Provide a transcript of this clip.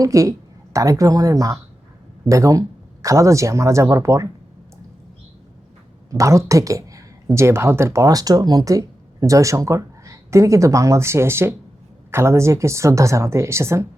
এমনকি তারেক রহমানের মা বেগম খালেদা জিয়া মারা যাবার পর ভারত থেকে যে ভারতের পররাষ্ট্রমন্ত্রী জয়শঙ্কর, তিনি কিন্তু বাংলাদেশে এসে খালেদা জিয়াকে শ্রদ্ধা জানাতে এসেছেন।